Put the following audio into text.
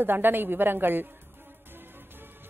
தண்டனை விவரங்கள்.